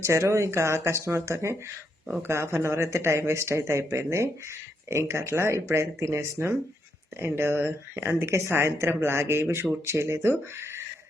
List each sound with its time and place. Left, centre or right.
0.0 s speech: right